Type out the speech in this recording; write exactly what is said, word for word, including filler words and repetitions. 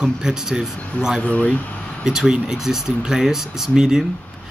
Competitive rivalry between existing players is medium.